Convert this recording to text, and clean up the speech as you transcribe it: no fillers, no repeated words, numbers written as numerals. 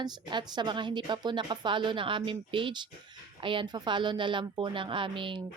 At sa mga hindi pa po naka-follow ng aming page, ayan, fa-follow na lang po ng aming